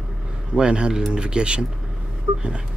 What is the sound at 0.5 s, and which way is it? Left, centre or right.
Speech, right.